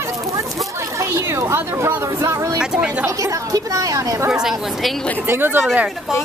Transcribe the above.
The courts were like, hey you, other brother's not really important. Keep an eye on him. Where's England? England. England's over there.